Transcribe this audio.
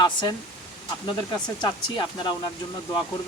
আছেন, আপনাদের কাছে চাচ্ছি আপনারা ওনার জন্য দোয়া করবেন।